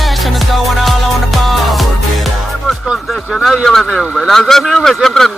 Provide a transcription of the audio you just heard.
Tenemos concesionario BMW. Las BMW siempre.